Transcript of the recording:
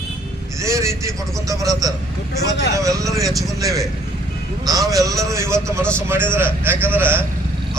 ಇದೇ ರೀತಿ ಕೊಟ್ಕೊಂತ ಬರತ್ತಾರ. ಇವತ್ತು ನಾವೆಲ್ಲರೂ ಹೆಚ್ಕೊಂಡೇವೆ. ನಾವೆಲ್ಲರೂ ಇವತ್ತು ಮನಸ್ಸು ಮಾಡಿದ್ರ, ಯಾಕಂದ್ರ.